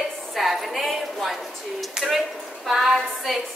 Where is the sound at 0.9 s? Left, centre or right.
Centre.